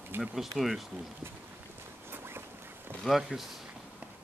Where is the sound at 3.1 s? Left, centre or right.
Centre.